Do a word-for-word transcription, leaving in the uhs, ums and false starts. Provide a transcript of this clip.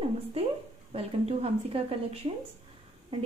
నమస్తే, welcome to Hamsika collections. And.